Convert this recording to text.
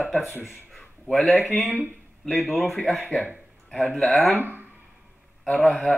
سوس، ولكن لظروف أحكام هذا العام راه.